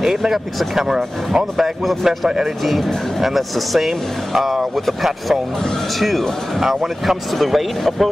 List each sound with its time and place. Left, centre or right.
0.0 s speech: centre
0.8 s speech: centre
2.4 s speech: centre